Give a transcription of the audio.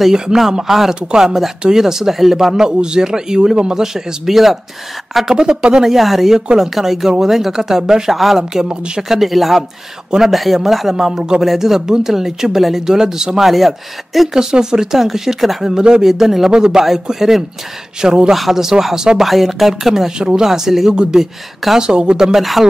Iyo xubnaha mucaaradka ku ah madaxtooyada sida xildhibaano, wasiiro iyo weliba madasha xisbiyada. Caqabada badan ayaa hareeyay kulankan ay garwadeenka ka tahay beesha caalamka ee Muqdisho ka dhici lahaa, una dhexeeya madaxda maamul goboleedyada Puntland iyo Jubbaland iyo dowladda Soomaaliya. Inkastoo furitaanka shirkan Axmed Madoobe iyo Dani labaduba ay ku xireen sharuudaha, haddase waxaa soo baxaya in qayb ka mid ah sharuudahaasi laga gudbay, kaasoo ugu dambeyn xal.